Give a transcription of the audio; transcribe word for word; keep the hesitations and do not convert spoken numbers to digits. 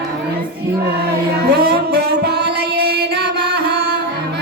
ఓం గోపాలయే నమః.